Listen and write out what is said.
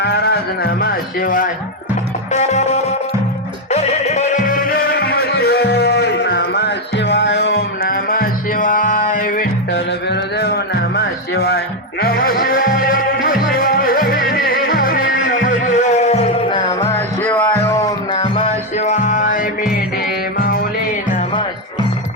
महाराज नमः शिवाय. नमः शिवाय, ओम नमः शिवाय. विठ्ठल बिरुदेव नमः शिवाय. नमः शिवाय, नमः शिवाय, ओम नमः शिवाय. मेढे माऊली नमः.